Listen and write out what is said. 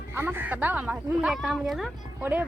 আমাকে একটা দাও, আমাকে একটা দাও। একটা আমাকে দাও। ওরে।